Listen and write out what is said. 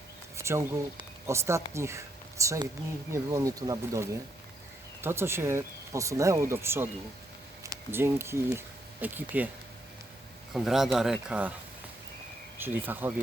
W ciągu ostatnich 3 dni nie było mnie tu na budowie. To, co się posunęło do przodu dzięki ekipie Konrada Reka, czyli fachowiec.